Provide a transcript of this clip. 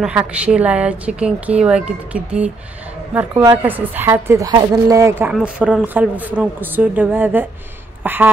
Waxaa ka shiilayaa chickenkii, waa gedgediyey. Marka waa kaas, asxaabteed, waxaa idin leeyahay gacmo furan, qalbi furan, kusoo dhawaada. Waxaa.